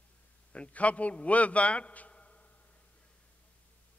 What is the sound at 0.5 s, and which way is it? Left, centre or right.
A man's voice, left.